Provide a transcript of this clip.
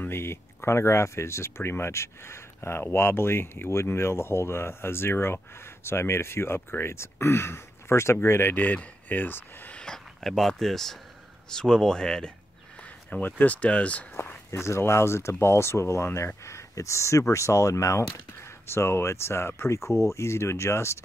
The chronograph is just pretty much wobbly. You wouldn't be able to hold a zero, so I made a few upgrades. First upgrade I did is I bought this swivelhead, and what this does is it allows it to ball swivel on there. It's super solid mount, so it's pretty cool, easy to adjust.